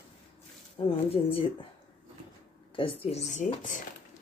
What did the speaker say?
أنا غادي نزيد كاس ديال الزيت.